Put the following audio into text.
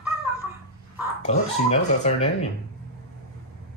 Oh, she knows that's her name.